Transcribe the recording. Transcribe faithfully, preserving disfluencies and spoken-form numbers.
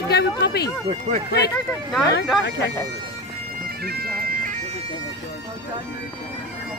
Go with Poppy. Quick, quick, quick. No, no. Okay.